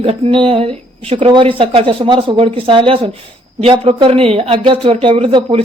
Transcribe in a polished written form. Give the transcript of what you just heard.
घटने शुक्रवारी सकाळच्या सुमारास उघडकीस आले असून या प्रकरणी अज्ञात चोरट्याविरुद्ध पोलीस.